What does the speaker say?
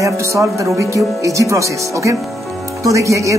Have to solve the Rubik cube easy process, okay. तो देखिए ये।